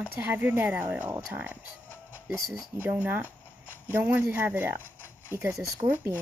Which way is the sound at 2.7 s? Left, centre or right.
Right.